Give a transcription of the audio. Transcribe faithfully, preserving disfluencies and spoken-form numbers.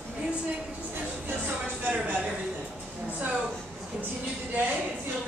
Music, it just makes you feel so much better about everything. So continue the day and feel.